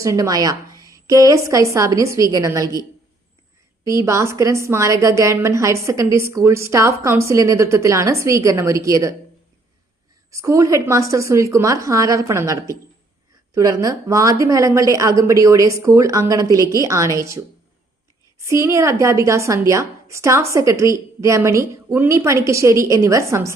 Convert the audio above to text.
പ്രസിഡന്റുമായ KS കൈസാബിന് സ്വീകരണം നൽകി. പി ഭാസ്കരൻ സ്മാരക Government Higher Secondary School Staff കൌൺസിലിന്റെ നേതൃത്വത്തിലാണ് സ്വീകരണമൊരുക്കിയത്. School head master Sunilkumar ഹാരാർപ്പണം നടത്തി. തുടർന്ന് വാദ്യമേളങ്ങളുടെ അകമ്പടിയോടെ സ്കൂൾ അങ്കണത്തിലേക്ക് ആനയിച്ചു. സീനിയർ അധ്യാപിക സന്ധ്യ, സ്റ്റാഫ് സെക്രട്ടറി രമണി, ഉണ്ണി പണിക്കശ്ശേരി എന്നിവർ സംസാരിച്ചു.